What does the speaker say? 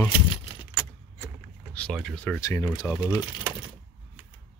Slide your 13 over top of it.